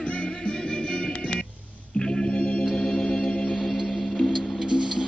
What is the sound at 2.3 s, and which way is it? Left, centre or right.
Music, left.